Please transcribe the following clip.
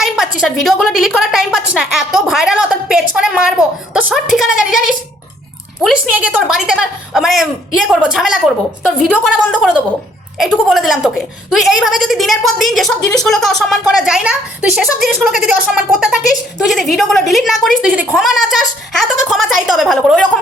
Time পাচ্ছিস আর ভিডিওগুলো delete করার টাইম পাচ্ছিস না। এত ভাইরাল, তোর পেছনে মারবো, তোর সব ঠিকানা জানি, জানিস? পুলিশ নিয়ে গিয়ে তোর বাড়িতে এবার মানে ইয়ে করবো, ঝামেলা করবো, তোর ভিডিও করা বন্ধ করে দেবো, এইটুকু বলে দিলাম তোকে। তুই এইভাবে যদি দিনের পর দিন যেসব জিনিসগুলোকে অসম্মান করা যায় না, তুই সেসব জিনিসগুলোকে যদি অসম্মান করতে থাকিস, তুই যদি ভিডিওগুলো ডিলিট না করিস, তুই যদি ক্ষমা না চাস, হ্যাঁ তোকে ক্ষমা চাইতে হবে ভালো করে, ওই রকম।